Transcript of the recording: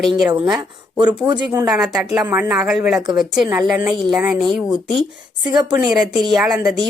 அப்படிங்கிறவங்க ஒரு பூஜைக்கு உண்டான தட்டில் மண் அகல் விளக்கு வச்சு நல்லெண்ணெய் இல்லைன்னா நெய் ஊற்றி சிகப்பு நிற திரியால் அந்த